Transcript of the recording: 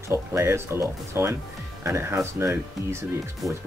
Top players a lot of the time, and it has no easily exploitable.